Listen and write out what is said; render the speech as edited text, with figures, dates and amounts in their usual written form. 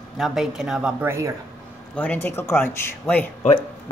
Not bacon, I have a bread here. Go ahead and take a crunch. Wait. What?